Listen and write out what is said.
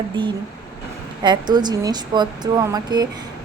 দিন এত জিনিসপত্র আমাকে।